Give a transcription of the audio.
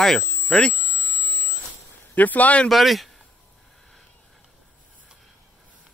Higher. Ready? You're flying, buddy.